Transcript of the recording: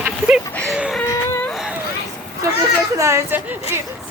Все, починається. І.